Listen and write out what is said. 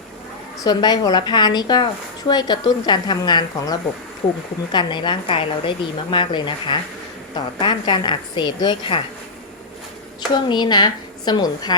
ส่วนใบโหระพานี้ก็ช่วยกระตุ้นการทำงานของระบบภูมิคุ้มกันในร่างกายเราได้ดีมากๆเลยนะคะ ต่อต้านการอักเสบด้วยค่ะ ช่วงนี้นะ สมุนไพร